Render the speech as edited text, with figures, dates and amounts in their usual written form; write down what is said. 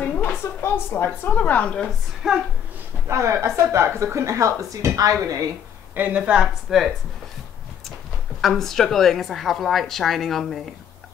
Lots of false lights all around us. I said that because I couldn't help but see the irony in the fact that I'm struggling as I have light shining on me.